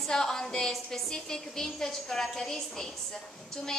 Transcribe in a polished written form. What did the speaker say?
On the specific vintage characteristics to make.